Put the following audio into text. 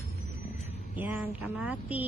Yan, kamatis.